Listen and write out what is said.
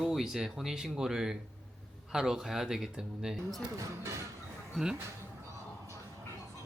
이제 혼인신고를 하러 가야 되기 때문에. 응?